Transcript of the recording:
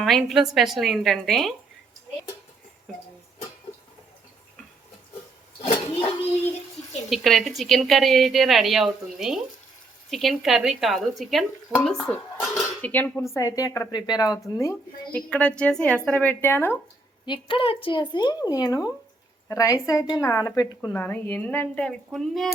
మా ఇంట్లో స్పెషల్ ఏంటంటే ఇక్కడైతే చికెన్ కర్రీ అయితే రెడీ అవుతుంది. చికెన్ కర్రీ కాదు, చికెన్ పులుసు. చికెన్ పులుసు అయితే అక్కడ ప్రిపేర్ అవుతుంది. ఇక్కడ వచ్చేసి ఎసరు పెట్టాను. ఇక్కడ వచ్చేసి నేను రైస్ అయితే నానబెట్టుకున్నాను. ఎన్నంటే అవి కొన్ని.